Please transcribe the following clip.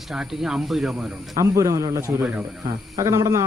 Starting 50 രൂപ മുതലുണ്ട്. 50 രൂപ മുതലുള്ള ചൂലുകളുണ്ട്. അതൊക്കെ നമ്മുടെ